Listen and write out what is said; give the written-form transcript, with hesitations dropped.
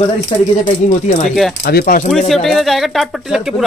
Sir इस तरीके से पैकिंग होती है हमारी। ठीक है। अब ये पार्सल पूरी सेफ्टी से जाएगा, टाट पट्टी लग के पूरा।